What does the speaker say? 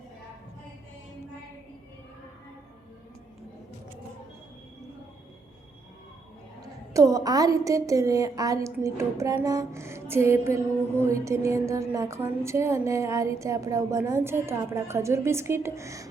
તો આ રીતે તેને આ રીતની ટોપરાના જે પેલું હોય તેની અંદર નાખવાનું છે અને આ રીતે આપણે બનાવવાનું છે. તો આપણા ખજૂર બિસ્કિટ.